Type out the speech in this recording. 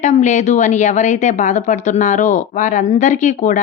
లేదు అని ఎవరైతే బాధపడుతున్నారో వారందరికీ కూడా.